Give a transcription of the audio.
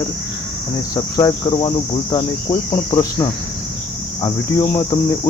અને સબસ્ક્રાઈબ કરવાનું ભૂલતા નહીં. કોઈ પણ પ્રશ્ન આ વિડીયોમાં તમને.